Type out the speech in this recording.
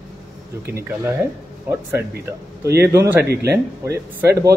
जो कि निकाला है, और फैट भी था। तो ये दोनों साइड की ग्लैंड और ये फैट बहुत।